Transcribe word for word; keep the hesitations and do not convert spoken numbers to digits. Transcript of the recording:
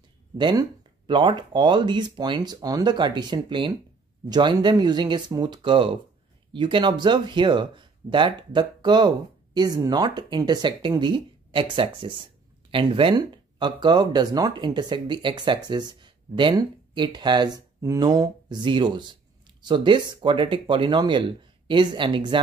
Then plot all these points on the Cartesian plane, join them using a smooth curve. You can observe here that the curve is not intersecting the x-axis, and when a curve does not intersect the x-axis, then it has no zeros. So this quadratic polynomial is an example.